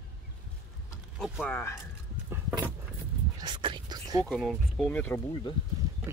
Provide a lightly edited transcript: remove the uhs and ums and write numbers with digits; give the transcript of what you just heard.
Опа! Раскрыть тут. Сколько? Ну, он с полметра будет, да?